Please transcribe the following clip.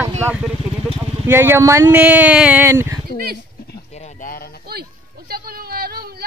Yayamanin. Uy, unsa ko nung room.